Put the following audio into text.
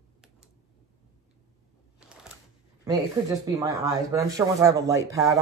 I mean, it could just be my eyes, but I'm sure once I have a light pad